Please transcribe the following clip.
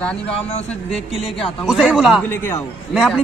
रानी बाबा मैं उसे देख के लेके आता हूँ। उसे ही बुला। लेके आओ। मैं अपनी।